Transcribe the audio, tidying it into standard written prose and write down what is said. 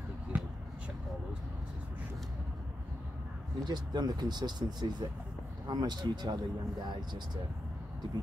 I think he'll check all those boxes for sure. And just on the consistencies, that how much do you tell the young guys just to be